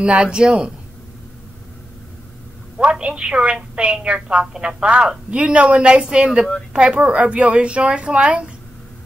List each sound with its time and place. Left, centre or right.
0.0 s a woman's voice: right
2.8 s a woman's voice: centre